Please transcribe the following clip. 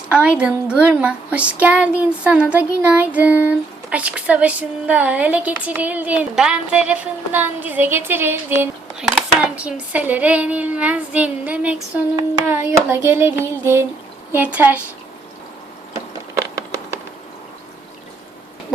Aydın durma, hoş geldin, sana da günaydın. Aşk savaşında ele geçirildin, ben tarafından dize getirildin. Hani sen kimselere yenilmezdin, demek sonunda yola gelebildin. Yeter.